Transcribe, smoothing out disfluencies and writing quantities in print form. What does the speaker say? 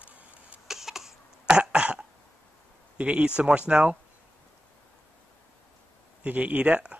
You gonna eat some more snow? You gonna eat it?